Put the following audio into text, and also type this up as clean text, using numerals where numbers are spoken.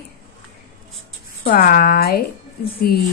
5 0.